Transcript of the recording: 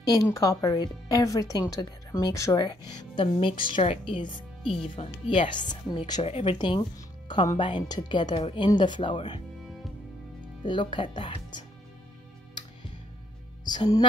Incorporate everything together. Make sure the mixture is even. Yes, make sure everything combined together in the flour. Look at that. So now